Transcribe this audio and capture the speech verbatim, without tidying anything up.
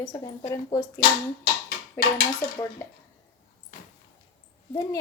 सगळ्यांपर्यंत पोहोचतील आणि व्हिडिओना सपोर्ट द्या. धन्यवाद.